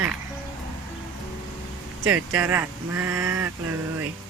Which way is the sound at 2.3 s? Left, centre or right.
Centre.